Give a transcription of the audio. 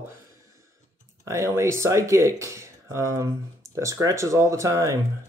I am a psychic that scratches all the time.